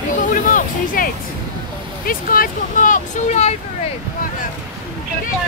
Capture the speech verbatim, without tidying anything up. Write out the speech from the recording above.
You've got all the marks on his head. This guy's got marks all over him. Right.